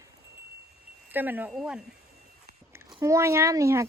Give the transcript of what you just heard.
แต่มันว่าอ้วน งัวยามนี่ค่ะ.